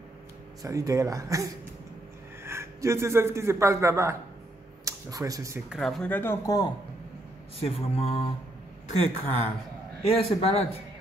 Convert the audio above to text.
Ça dit derrière là. Dieu sait ce qui se passe là-bas. Le frère, c'est grave. Regardez encore. C'est vraiment très grave. Et elle se balade.